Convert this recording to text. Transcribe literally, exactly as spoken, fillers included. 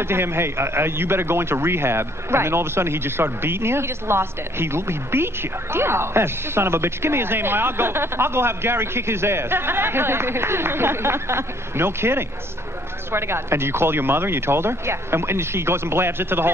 To him, hey, uh, uh, you better go into rehab. Right. And then all of a sudden he just started beating you? He just lost it. He, he beat you? Yeah. That son of a bitch. Give me his name. I'll go, I'll go have Gary kick his ass. No kidding. Swear to God. And you call your mother and you told her? Yeah. And, and she goes and blabs it to the whole